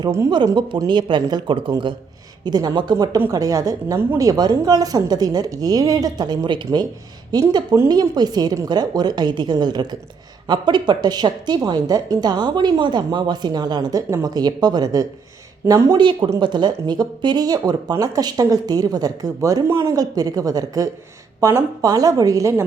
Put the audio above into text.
ரொம்ப ரொம்ப புண்ணிய பலன்கள் கொடுக்குங்க. இது நமக்கு மட்டும் கிடையாது, நம்முடைய வருங்கால சந்ததியினர் 7 7 தலைமுறைக்குமே இந்த புண்ணியம் போய் சேருங்கிற ஒரு ஐதீகங்கள் இருக்குது. அப்படிப்பட்ட சக்தி வாய்ந்த இந்த ஆவணி மாத அமாவாசை நாளானது நமக்கு எப்போ வருது? நம்முடைய குடும்பத்தில் மிகப்பெரிய ஒரு பண கஷ்டங்கள் தீருவதற்கு, வருமானங்கள் பெருகுவதற்கு, பணம் பல வழியில்.